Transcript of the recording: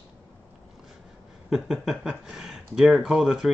Gerrit Cole to